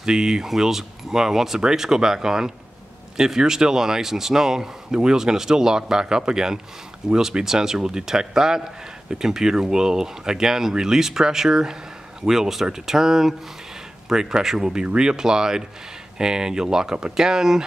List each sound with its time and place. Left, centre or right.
0.0 s speech: centre